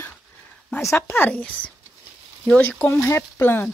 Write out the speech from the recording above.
Mas aparece. E hoje com um replante.